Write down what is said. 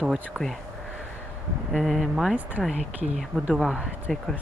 Тоцької. Майстра, який будував цей